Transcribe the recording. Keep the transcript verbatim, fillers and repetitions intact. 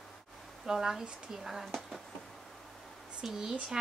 เราล้างอีกทีแล้วกัน สี